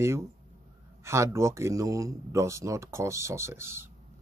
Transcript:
Hard work alone does not cause success.